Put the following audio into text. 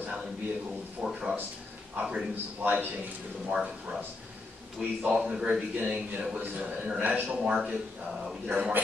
Handling vehicles, fork trucks, operating the supply chain to the market for us. We thought from the very beginning that it was an international market. We did our market.